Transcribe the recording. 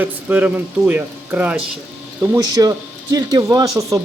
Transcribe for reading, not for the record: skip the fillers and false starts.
Експериментує краще, тому що тільки ваш особистий.